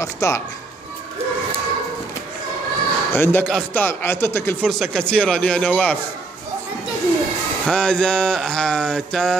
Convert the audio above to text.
أخطاء، عندك أخطاء، أعطتك الفرصة كثيرا يا نواف. هذا هاتان.